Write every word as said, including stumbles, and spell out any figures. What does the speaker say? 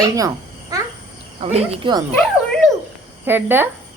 കഴിഞ്ഞോ? അവിടെ ഇരിക്കുവന്നു. ഹെഡ്.